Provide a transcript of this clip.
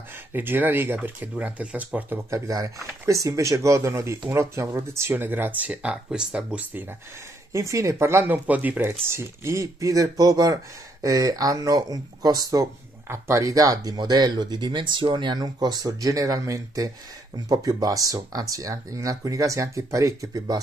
leggera riga, perché durante il trasporto può capitare. Questi invece godono di un'ottima protezione grazie a questa bustina. Infine, parlando un po' di prezzi, i Peter Pauper hanno un costo a parità di modello, di dimensioni, hanno un costo generalmente un po' più basso, anzi in alcuni casi anche parecchio più basso.